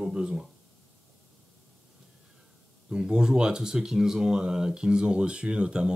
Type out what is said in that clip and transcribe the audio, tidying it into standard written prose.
Vos besoins. Donc bonjour à tous ceux qui nous ont reçus, notamment.